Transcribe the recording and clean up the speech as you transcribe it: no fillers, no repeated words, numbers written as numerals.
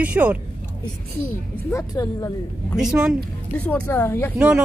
You sure? It's tea. It's not This one? This one's yucky. No.